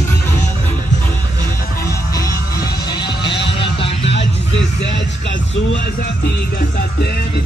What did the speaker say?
Ela tá na 17 com as suas amigas, tá tendo.